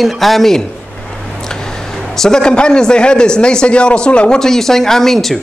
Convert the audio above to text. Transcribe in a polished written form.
Ameen. So the companions, they heard this and they said, Ya Rasulullah, what are you saying Ameen to?